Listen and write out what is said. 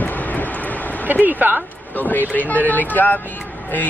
Che devi fare? Dovrei prendere le chiavi e